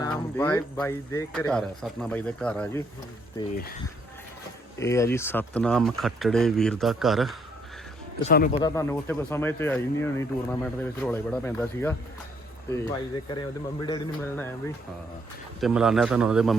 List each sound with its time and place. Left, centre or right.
0.0 s speech: centre
4.8 s speech: centre
8.2 s speech: left
8.5 s speech: centre
15.6 s speech: centre